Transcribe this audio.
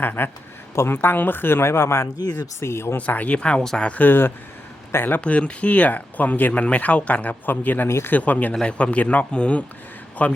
นะ ผมตั้งเมื่อคืนไว้ประมาณ 24 องศา 25 องศาคือ แต่ละพื้นที่อะความเย็นมันไม่เท่ากันครับ ความเย็นอันนี้คือความเย็นอะไร ความเย็นนอกมุ้ง ความ